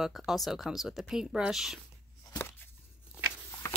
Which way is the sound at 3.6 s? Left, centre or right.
Left.